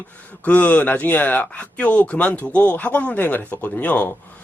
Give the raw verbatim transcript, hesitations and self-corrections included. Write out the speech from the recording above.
그 나중에 학교 그만두고 학원 선생을 했었거든요.